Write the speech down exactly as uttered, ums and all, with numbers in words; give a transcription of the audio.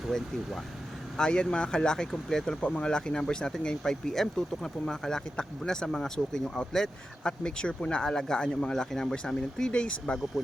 twenty-one. Ayan mga kalaki, kompleto na po ang mga lucky numbers natin ngayong five P M. Tutok na po mga kalaki, takbo na sa mga suki nyong outlet at make sure po na alagaan yung mga lucky numbers namin ng three days bago po.